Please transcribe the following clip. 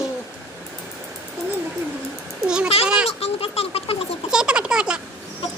మేము చేత్తో పట్టుకోవట్లా.